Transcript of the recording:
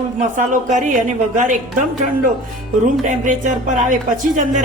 મસાલો કરી અને વઘાર એકદમ ઠંડો રૂમ ટેમ્પરેચર પર આવે પછી જ અંદર.